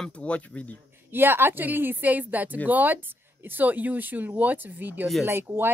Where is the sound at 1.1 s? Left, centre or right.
Right.